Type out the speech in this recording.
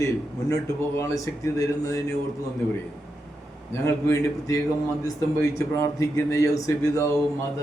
മുന്നോട്ട് പോകാനുള്ള ശക്തി തരുന്നതിനെ ഓർത്ത് നന്ദി പറയുന്നു. ഞങ്ങൾക്ക് വേണ്ടി പ്രത്യേകം മധ്യസ്ഥം വഹിച്ച് പ്രാർത്ഥിക്കുന്ന യൗസേപ്പിതാവും മാതാ.